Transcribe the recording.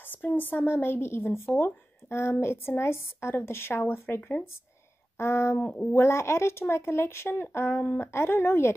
Spring, summer, maybe even fall. It's a nice out of the shower fragrance. Will I add it to my collection? I don't know yet.